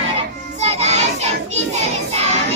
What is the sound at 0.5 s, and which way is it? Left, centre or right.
Music, right.